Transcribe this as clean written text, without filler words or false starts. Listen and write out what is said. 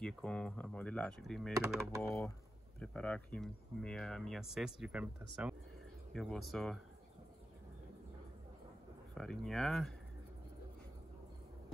Com a modelagem. Primeiro eu vou preparar aqui minha cesta de fermentação. Eu vou só farinhar.